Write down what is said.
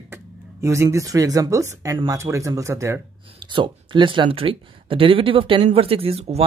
Using these three examples, and much more examples are there. So let's learn the trick. The derivative of tan inverse x is 1.